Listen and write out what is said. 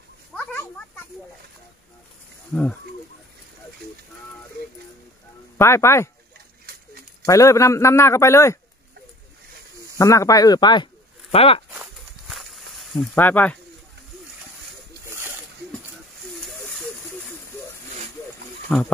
มดให้มดกัด ไป ไป ไปเลย ไปนำหน้าก็ไปเลย นำหน้าก็ไป เออ ไป ไปวะ ไป ไป